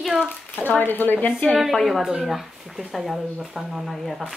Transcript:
Facciamo vedere solo le piantine che poi io vado via. Che questa gliela devo portare a nonna via.